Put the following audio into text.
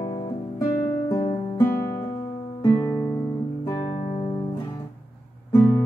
(no speech)